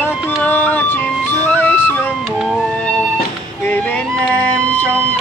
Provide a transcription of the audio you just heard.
Thưa chìm dưới sương mù, vì bên em trong.